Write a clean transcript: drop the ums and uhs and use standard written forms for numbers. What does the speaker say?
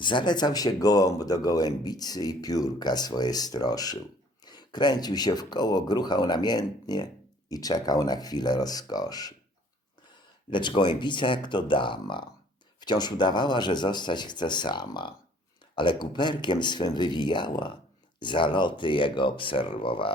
Zalecał się gołąb do gołębicy i piórka swoje stroszył. Kręcił się wkoło, gruchał namiętnie i czekał na chwilę rozkoszy. Lecz gołębica jak to dama, wciąż udawała, że zostać chce sama, ale kuperkiem swym wywijała, zaloty jego obserwowała.